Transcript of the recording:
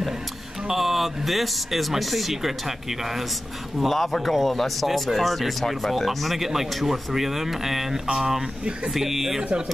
This is my secret tech, you guys. Lava Golem, I saw this. This card is beautiful. I'm gonna get like 2 or 3 of them, and the